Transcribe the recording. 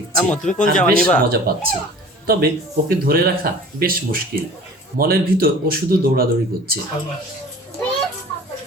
আম্মু, তুমি কোন জামা আর বেশ নিবা? মজা পাচ্ছে, তবে ওকে ধরে রাখা বেশ মুশকিল। মলের ভিতর ও শুধু দৌড়াদৌড়ি করছে।